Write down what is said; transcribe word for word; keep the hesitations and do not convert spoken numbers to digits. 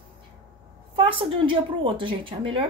Faça de um dia pro outro, gente. A melhor